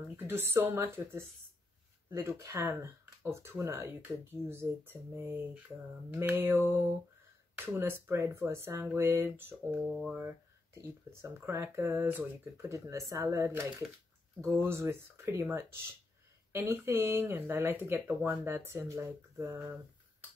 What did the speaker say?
You could do so much with this little can of tuna. You could use it to make mayo, tuna spread for a sandwich, or to eat with some crackers, or you could put it in a salad. Like, it goes with pretty much anything. And I like to get the one that's in like the